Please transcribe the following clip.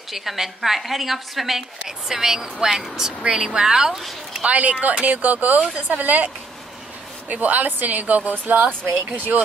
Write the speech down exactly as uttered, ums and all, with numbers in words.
You come in. Right, heading off swimming. Right, swimming went really well. Violet got new goggles. Let's have a look. We bought Alistair new goggles last week because yours